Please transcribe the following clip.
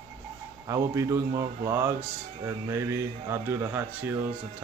I will be doing more vlogs, and maybe I'll do the hot Cheetos and.